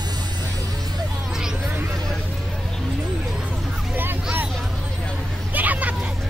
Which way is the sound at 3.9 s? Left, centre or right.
Right.